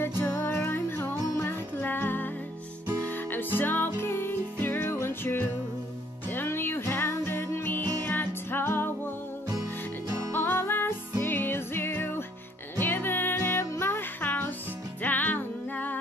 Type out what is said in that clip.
The door, I'm home at last. I'm soaking through and through. Then you handed me a towel, and now all I see is you. And even if my house down now.